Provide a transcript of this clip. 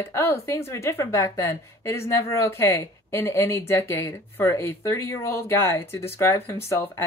Oh, things were different back then. It is never okay in any decade for a 30-year-old guy to describe himself